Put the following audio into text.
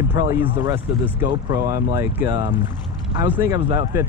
Probably use the rest of this GoPro. I'm like, I was thinking I was about 50.